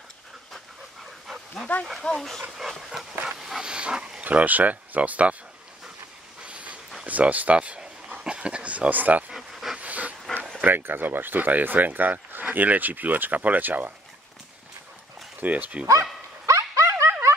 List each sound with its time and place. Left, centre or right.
1.7 s speech: left
2.0 s speech: centre
2.5 s dog: centre
3.6 s dog: centre
4.2 s speech: right
6.4 s dog: right
7.1 s speech: right
9.3 s a sound: centre
9.8 s pant: right
10.6 s speech: right
15.4 s dog: right
15.9 s dog: right